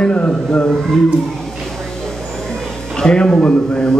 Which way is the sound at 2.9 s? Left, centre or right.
Left.